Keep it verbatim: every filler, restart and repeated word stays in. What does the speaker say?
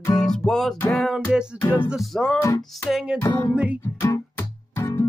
These walls down, this is just the song singing to me.